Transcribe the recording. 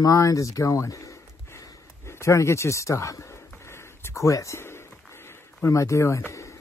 Mind is going, trying to get you to stop, to quit. What am I doing?